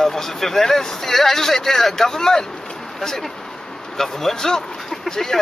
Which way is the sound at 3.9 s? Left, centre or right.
Centre.